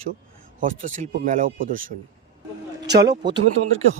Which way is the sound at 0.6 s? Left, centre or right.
Right.